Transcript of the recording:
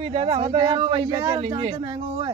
दे दे, हम तो यार वही पे लेंगे। महंगो है।